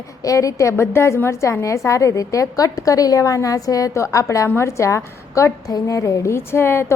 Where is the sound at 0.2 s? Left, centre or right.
Left.